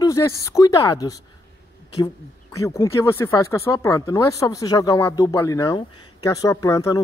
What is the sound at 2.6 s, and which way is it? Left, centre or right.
Speech, centre.